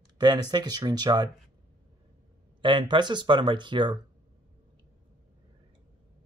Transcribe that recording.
Then let's take a screenshot and press this button right here.